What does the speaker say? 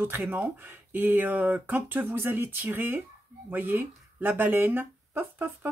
Autre aimant. Et quand vous allez tirer, vous voyez, la baleine, pof, pof, pof.